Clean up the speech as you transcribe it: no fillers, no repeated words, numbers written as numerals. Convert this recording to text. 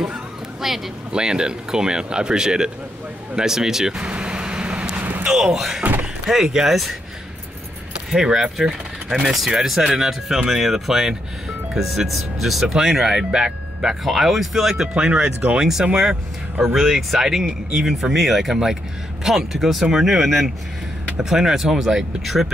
Landon. Landon. Cool, man. I appreciate it. Nice to meet you. Oh, hey guys. Hey Raptor. I missed you. I decided not to film any of the plane because it's just a plane ride back home. I always feel like the plane rides going somewhere are really exciting, even for me. Like, I'm like pumped to go somewhere new, and then the plane rides home is like the trip.